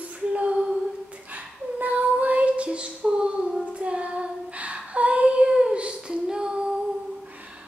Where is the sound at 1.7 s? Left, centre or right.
Right.